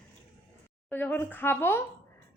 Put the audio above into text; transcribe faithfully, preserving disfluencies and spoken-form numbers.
তো যখন খাবো।